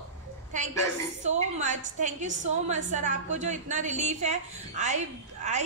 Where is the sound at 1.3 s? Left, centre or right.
Centre.